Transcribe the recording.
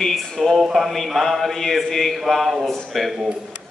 Slov Panny Márie z jej chválospevu.